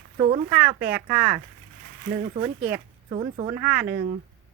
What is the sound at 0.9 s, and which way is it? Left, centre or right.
Speech, centre.